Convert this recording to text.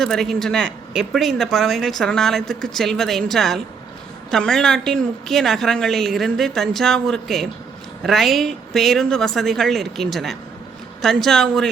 வருகின்றன. எப்படி இந்த பறவைகள் சரணாலயத்துக்கு செல்வது என்றால், தமிழ்நாட்டின் முக்கிய நகரங்களில் இருந்து தஞ்சாவூருக்கு ரயில் பேருந்து வசதிகள் இருக்கின்றன. தஞ்சாவூரில்.